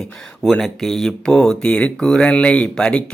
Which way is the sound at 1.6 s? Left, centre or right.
Left.